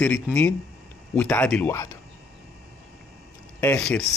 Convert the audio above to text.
2 وتعادل واحدة. آخر.